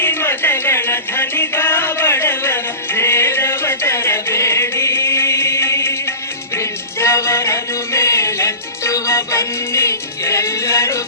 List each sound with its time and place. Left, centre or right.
0.0 s music: left